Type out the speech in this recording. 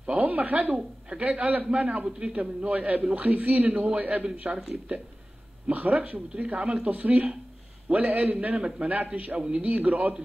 فهم خدوا حكاية قال لك منع أبو تريكه من ان هو يقابل، وخايفين ان هو يقابل مش عارف إيه بتاع. ما خرجش أبو تريكه عمل تصريح ولا قال ان أنا ما اتمنعتش أو ان دي إجراءات.